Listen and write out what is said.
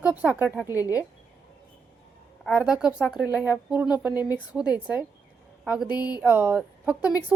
Cup साखर टाकलेली आहे. अर्धा कप साखरेला ह्या पूर्णपणे मिक्स होऊ द्यायचं आहे. अगदी फक्त मिक्स.